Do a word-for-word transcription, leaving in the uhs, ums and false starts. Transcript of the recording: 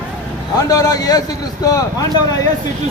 ஆண்டவராகிய இயேசு கிறிஸ்து. ஆண்டவராய் இயேசு.